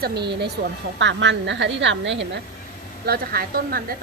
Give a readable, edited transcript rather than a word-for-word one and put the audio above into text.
จะมีในส่วนของป่ามันนะคะ ที่ทำเนี่ยเห็นไหม เราจะขายต้นมันได้